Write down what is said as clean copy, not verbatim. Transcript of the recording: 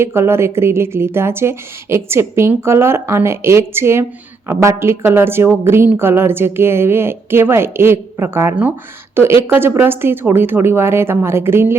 Colour acrylic લીધા છે. એક છે પિંક કલર અને એક છે બાટલી કલર જેવો ગ્રીન કલર જે કહેવાય એક પ્રકારનો. તો એક જ બ્રશથી થોડી થોડી વારે તમારે ગ્રીન.